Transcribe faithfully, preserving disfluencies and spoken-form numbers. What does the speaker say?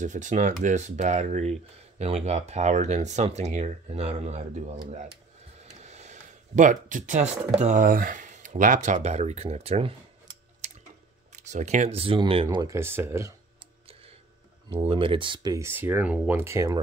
If it's not this battery and we got power, then it's something here, and I don't know how to do all of that. But to test the laptop battery connector, so I can't zoom in, like I said. Limited space here and one camera.